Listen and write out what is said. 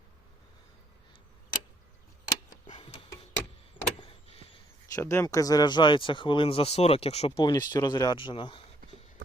Чадемка заряджається хвилин за 40, якщо повністю розряджена.